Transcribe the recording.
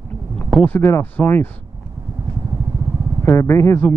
Considerações bem resumidas.